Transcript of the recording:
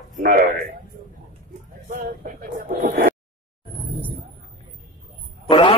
न रहे। प्रधान।